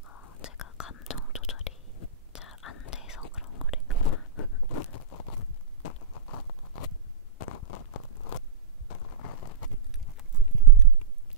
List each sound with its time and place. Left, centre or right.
0.0 s whispering: left